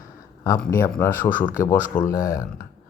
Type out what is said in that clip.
আপনি আপনার শ্বশুরকে বশ করলেন।